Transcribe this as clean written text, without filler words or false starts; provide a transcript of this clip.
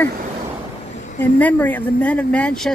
In memory of the men of Manchester.